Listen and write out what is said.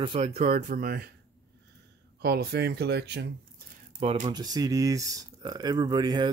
Certified card for my Hall of Fame collection. Bought a bunch of CDs. Everybody has.